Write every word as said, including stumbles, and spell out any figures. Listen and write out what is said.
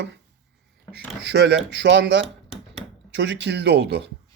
Şöyle, şu anda çocuk kilidi oldu.